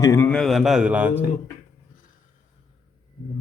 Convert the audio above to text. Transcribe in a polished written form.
என்ன தாண்டா இதெல்லாம்.